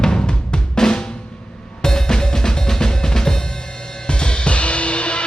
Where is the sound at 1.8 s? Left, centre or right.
Centre.